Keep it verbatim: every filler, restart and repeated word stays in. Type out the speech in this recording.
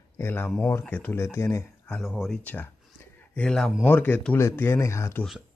El amor que tú le tienes a los orichas, el amor que tú le tienes a tus